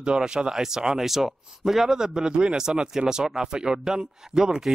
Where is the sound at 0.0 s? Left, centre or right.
Centre.